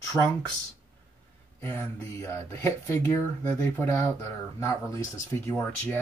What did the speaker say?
Trunks and the Hit figure that they put out that are not released as Figuarts yet.